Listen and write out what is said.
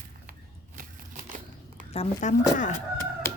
ตำๆ ค่ะ